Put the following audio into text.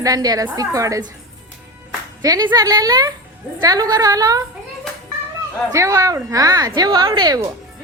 દાંડિયા રસ શીખવાડે છે. જેની સર, લે લે, ચાલુ કરો. હાલો, જેવો આવડે, હા, જેવો આવડે એવો.